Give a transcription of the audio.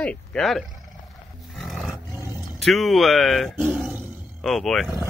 Right, got it. Two, oh boy.